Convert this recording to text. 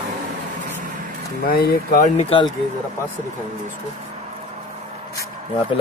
मैं ये कार्ड निकाल के ज़रा पास से दिखाएंगे इसको, यहाँ पे।